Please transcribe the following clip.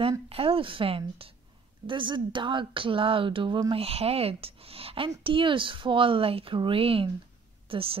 An elephant. There's a dark cloud over my head, and tears fall like rain. This